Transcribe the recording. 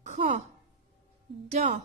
K, D.